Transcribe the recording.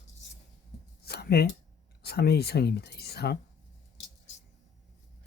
3회 이상입니다. 이상.